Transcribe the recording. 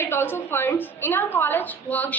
Also funds in our college workshop.